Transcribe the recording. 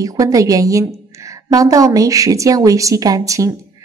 离婚的原因，忙到没时间维系感情。